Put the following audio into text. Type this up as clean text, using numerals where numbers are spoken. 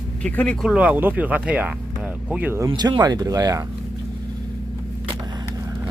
피크닉 쿨러하고 높이가 같아야 고기가 엄청 많이 들어가야.